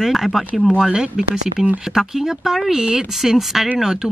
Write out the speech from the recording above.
I bought him wallet because he's been talking about it since, I don't know, 2